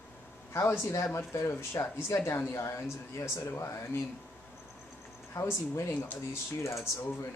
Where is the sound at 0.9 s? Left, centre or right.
Left.